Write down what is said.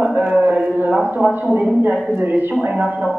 L'instauration des lignes directrices de gestion a une incidence.